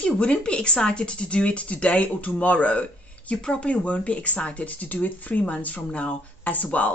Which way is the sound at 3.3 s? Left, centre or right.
Left.